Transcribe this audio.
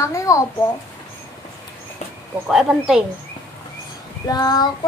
Ngopo? Pokoknya penting. Lah.